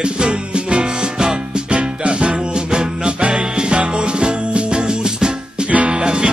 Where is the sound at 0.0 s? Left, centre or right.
Right.